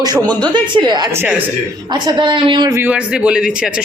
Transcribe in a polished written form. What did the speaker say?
সমুদ্র দেখছিলে? আচ্ছা আচ্ছা, তাহলে আমি আমার ভিউয়ার্সদের বলে দিচ্ছি। আচ্ছা।